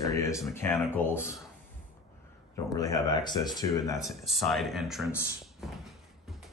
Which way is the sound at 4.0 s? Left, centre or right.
Centre.